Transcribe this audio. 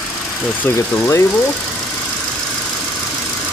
Let's look at the label.